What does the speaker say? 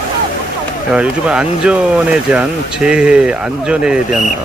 자, 요즘은 안전에 대한 재해 안전에 대한.